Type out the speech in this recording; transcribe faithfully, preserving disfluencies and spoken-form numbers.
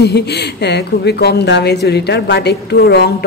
হ্যাঁ, খুবই কম দামে চুড়িটার, বাট একটু রং।